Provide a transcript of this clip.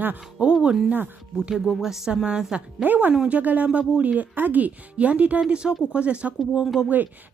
Obwo bwonna butego bwa Samantha. Naye wano njagala mbabuulire, Aggie yanditandise okukozesa ku bwongo bwe.